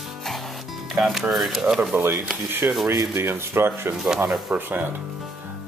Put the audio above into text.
Contrary to other beliefs, you should read the instructions 100%.